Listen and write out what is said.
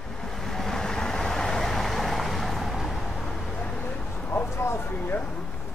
11:30 ging je?